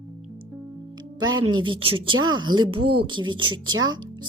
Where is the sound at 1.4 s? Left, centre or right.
Right.